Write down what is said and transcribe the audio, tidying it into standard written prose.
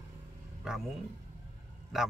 Và muốn đâm.